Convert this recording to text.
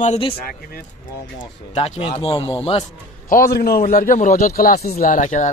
Nima dedingiz? Dokument muammosi. Dokument muammo emas. Hozirgi nomerlarga murojaat qilasizlar, akalar.